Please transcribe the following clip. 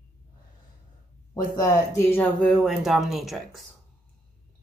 With the Deja Vu and Dominatrix.